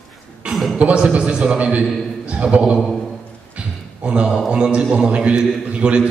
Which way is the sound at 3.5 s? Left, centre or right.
Right.